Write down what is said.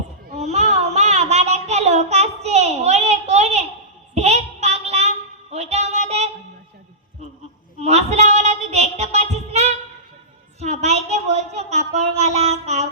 ওমা ওমা, আবার একটা লোক আসছে। ওরে কইরে, ধেত পাগলা, ওইটা আমাদের মশলাওয়ালা, তুই দেখতে পাচ্ছিস না? সবাইকে বলছো কাপড়ওয়ালা।